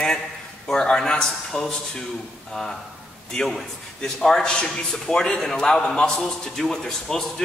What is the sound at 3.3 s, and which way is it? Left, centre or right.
A man's voice, centre.